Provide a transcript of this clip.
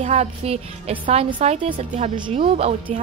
التهاب في ال sinusitis، التهاب الجيوب، أو التهاب.